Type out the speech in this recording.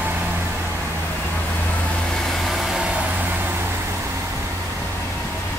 (no speech)